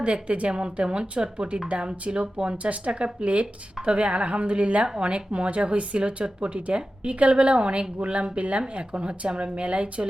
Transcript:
দেখতে যেমন তেমন চটপটির দাম ছিল 50 টাকা প্লেট। তবে আলহামদুলিল্লাহ অনেক মজা হয়েছিল চটপটিটা। বিকালবেলা অনেক ঘুরলাম ফিরলাম। এখন হচ্ছে আমরা মেলায় চলে।